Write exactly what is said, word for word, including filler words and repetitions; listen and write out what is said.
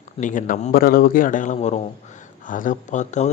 நீங்கள் நம்புகிற அளவுக்கே அடையாளம் வரும். அதை பார்த்தாவது.